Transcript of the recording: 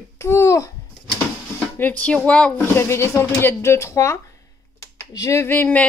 Pour le tiroir où vous avez les andouillettes 2-3, je vais